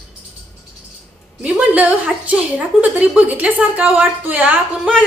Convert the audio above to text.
मी म्हणलं, हा चेहरा कुठंतरी बघितल्यासारखा वाटतोय, पण माझ्या.